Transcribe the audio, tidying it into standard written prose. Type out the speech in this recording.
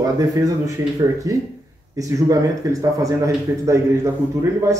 A defesa do Schaeffer aqui, esse julgamento que ele está fazendo a respeito da Igreja da Cultura, ele vai